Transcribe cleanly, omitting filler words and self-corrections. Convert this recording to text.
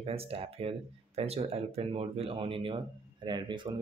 Friends, tap here. Friends, your aeroplane mode will on in your Redmi phone.